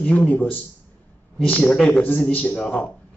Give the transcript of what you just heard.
Universe，你写的 lab 这是你写的哈。